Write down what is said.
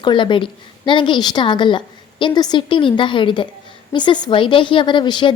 ಕೊಳ್ಳಬೇಡಿ, ನನಗೆ ಇಷ್ಟ ಆಗಲ್ಲ ಎಂದು ಸಿಟ್ಟಿನಿಂದ ಹೇಳಿದೆ. ಮಿಸಸ್ ವೈದೇಹಿಯವರ ವಿಷಯ.